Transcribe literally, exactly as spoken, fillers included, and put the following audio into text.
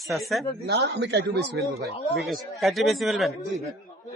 আছে। না, আমি কাইটু বেশি ফেলবো ভাই। কাটি বেশি ফেলবেন? জি ভাই।